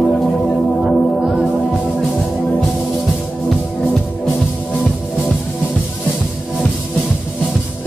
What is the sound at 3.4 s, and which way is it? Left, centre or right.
Music, centre.